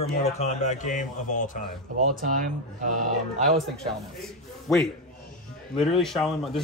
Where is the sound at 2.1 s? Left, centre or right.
Right.